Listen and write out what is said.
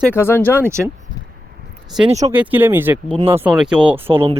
Kazanacağın için seni çok etkilemeyecek bundan sonraki o solun.